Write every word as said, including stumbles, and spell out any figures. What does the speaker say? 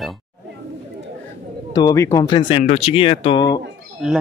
तो अभी conference and हो चुकी है, तो।